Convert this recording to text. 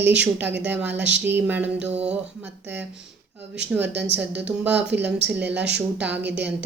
ಇಲ್ಲಿ ಶೂಟ್ ಆಗಿದೆ. ಮಾಲಾಶ್ರೀ ಮೇಡಮ್ದು ಮತ್ತು ವಿಷ್ಣುವರ್ಧನ್ ಸರ್ದು ತುಂಬ ಫಿಲಮ್ಸ್ ಇಲ್ಲೆಲ್ಲ ಶೂಟ್ ಆಗಿದೆ ಅಂತ.